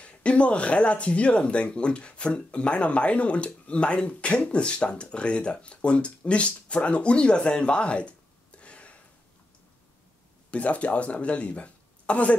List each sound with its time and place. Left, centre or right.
0.0 s speech: left
10.5 s speech: left